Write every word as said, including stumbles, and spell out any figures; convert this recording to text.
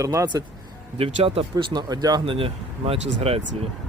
Чотирнадцять. Дівчата пишно одягнені, наче з Греції.